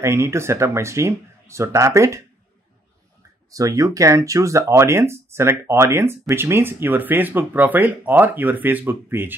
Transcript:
I need to set up my stream. So tap it. So you can choose the audience, select audience, which means your Facebook profile or your Facebook page.